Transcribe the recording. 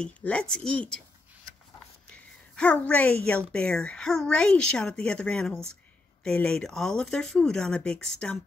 Let's eat." "Hooray!" yelled Bear. "Hooray!" shouted the other animals. They laid all of their food on a big stump.